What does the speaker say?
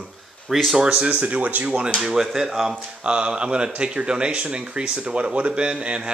resources to do what you want to do with it. I'm going to take your donation, increase it to what it would have been, and